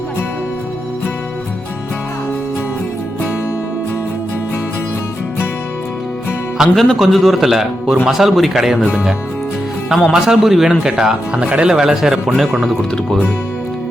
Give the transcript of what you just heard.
அங்கேருந்து கொஞ்சம் தூரத்தில் ஒரு மசால் பூரி கடை இருந்ததுங்க. நம்ம மசால் பூரி வேணும்னு கேட்டால் அந்த கடையில் வேலை செய்கிற பொண்ணே கொண்டு வந்து கொடுத்துட்டு போகுது.